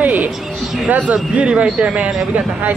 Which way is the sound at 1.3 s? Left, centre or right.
Right.